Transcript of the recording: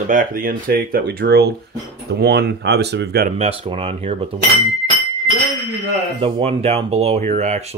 The back of the intake that we drilled, the one, obviously we've got a mess going on here, but the one down below here actually.